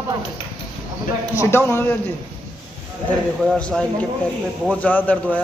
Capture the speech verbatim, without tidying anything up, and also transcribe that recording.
Sit down होना जी। इधर देखो यार साहिल के पैर पे बहुत ज़्यादा दर्द हुआ है।